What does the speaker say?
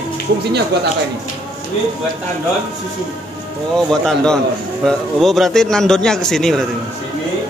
Fungsinya buat apa ini? Ini buat tandon susu. Oh, buat tandon. Oh, berarti nandonnya ke sini berarti. Sini.